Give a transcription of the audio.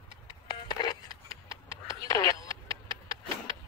You can get.